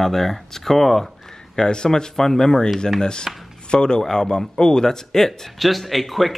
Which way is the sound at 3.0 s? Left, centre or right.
Left.